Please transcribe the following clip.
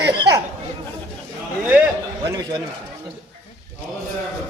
ಒಂದು ನಿಮಿಷ, ಒಂದು ನಿಮಿಷ.